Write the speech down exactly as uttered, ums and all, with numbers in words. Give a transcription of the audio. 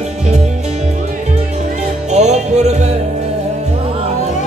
অপূর্বে।